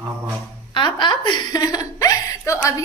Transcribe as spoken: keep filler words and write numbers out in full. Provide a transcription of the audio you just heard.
आप आप आप आप तो अभी।